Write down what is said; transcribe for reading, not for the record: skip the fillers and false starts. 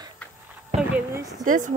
Okay, this